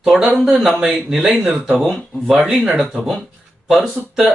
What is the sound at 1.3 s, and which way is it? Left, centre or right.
Speech, right.